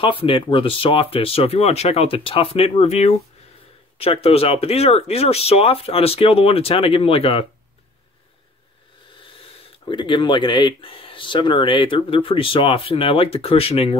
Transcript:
Tough Knit were the softest. So if you want to check out the Toughknit review, check those out. But these are soft. On a scale of 1 to 10, I give them like a, I'm going to give them like an 8, 7 or an 8. They're pretty soft, and I like the cushioning.